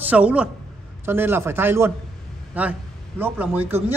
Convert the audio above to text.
Xấu luôn, cho nên là phải thay luôn. Đây, lốp là mới cứng nhá.